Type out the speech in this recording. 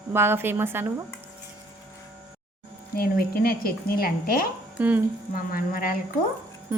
బాగా ఫేమస్ నువ్వు? నేను పెట్టిన చట్నీలు అంటే మా మన్మరాలకు.